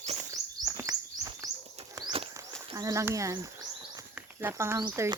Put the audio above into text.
Ano lang yan. Wala pang ang 30.